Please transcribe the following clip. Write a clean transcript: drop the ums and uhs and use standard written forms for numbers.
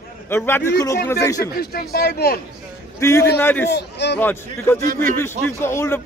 A radical organization. Christian Bible. Do you deny this, Raj? Because we've got all the